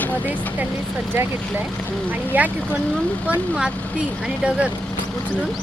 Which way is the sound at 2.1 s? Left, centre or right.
Right.